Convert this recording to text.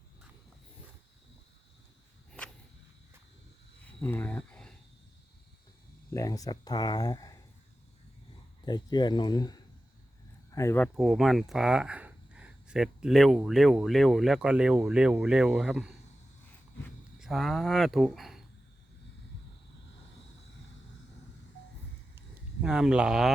นะ แรงศรัทธา ใจเกื้อหนุน ให้วัดโพธิ์ม่านฟ้า เสร็จเร็วเร็วเร็วแล้วก็เร็วเร็วเร็วครับ สาธุ งามหลา